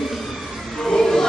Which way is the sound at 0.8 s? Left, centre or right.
Centre.